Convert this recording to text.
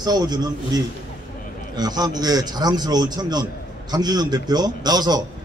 싸워주는 우리 한국의 자랑스러운 청년 강준영 대표 나와서.